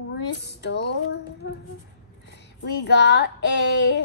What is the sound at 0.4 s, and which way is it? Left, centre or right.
Child singing, left.